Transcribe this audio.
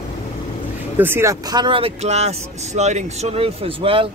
You'll see that panoramic glass sliding sunroof as well.